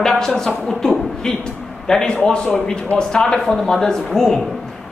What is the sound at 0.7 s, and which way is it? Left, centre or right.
A man's voice, centre.